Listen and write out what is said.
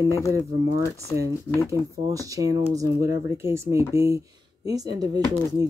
Negative remarks and making false channels and whatever the case may be. These individuals need